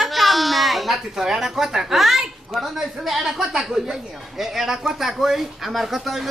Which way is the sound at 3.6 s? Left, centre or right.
Centre.